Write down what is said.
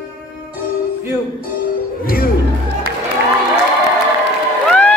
You. You.